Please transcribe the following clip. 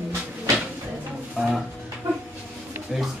It's